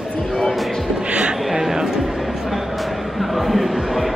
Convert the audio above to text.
I know.